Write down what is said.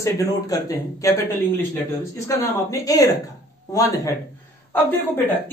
से डिनोट करते हैं, capital English letters. इसका नाम आपने ए रखा, वन हेड। अब देखो बेटा,